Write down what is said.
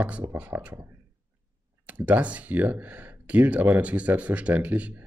Max-Operator. Das hier gilt aber natürlich selbstverständlich.